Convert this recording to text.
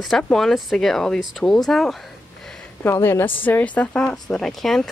Step one is to get all these tools out and all the unnecessary stuff out so that I can